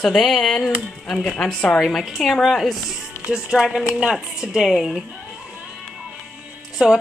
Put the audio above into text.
So then, I'm sorry, my camera is just driving me nuts today. So a